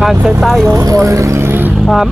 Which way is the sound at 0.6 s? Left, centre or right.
Right.